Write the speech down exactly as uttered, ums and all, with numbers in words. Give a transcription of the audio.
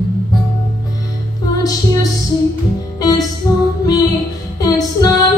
But you see, it's not me, it's not.